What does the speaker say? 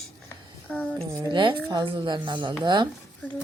Böyle fazlalarını alalım.